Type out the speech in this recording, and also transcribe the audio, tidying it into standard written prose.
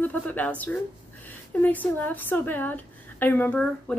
The Puppet Master. It makes me laugh so bad. I remember when